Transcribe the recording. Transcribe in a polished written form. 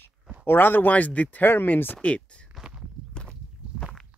or otherwise determines it.